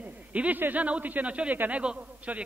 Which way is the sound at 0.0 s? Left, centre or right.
Right.